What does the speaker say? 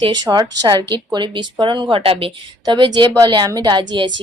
Short circuit করে বিস্ফোরণ ঘটাবে। তবে যে বলে আমি রাজি আছি।